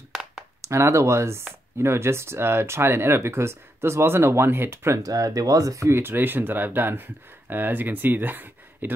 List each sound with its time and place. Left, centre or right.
0.6 s speech: right
4.9 s speech: right